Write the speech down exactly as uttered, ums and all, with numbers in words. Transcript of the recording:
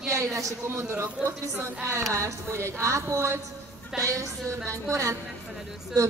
Kiállítási komondorok, ott viszont elvárt, hogy egy ápolt, teljes szőrben, korán megfelelő szőr.